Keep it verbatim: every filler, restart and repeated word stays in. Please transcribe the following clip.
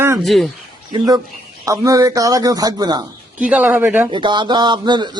জি। কিন্তু আপনার এই কালার কিন্তু থাকবে না। কি কালার হবে এটা? এই কালারটা আপনার।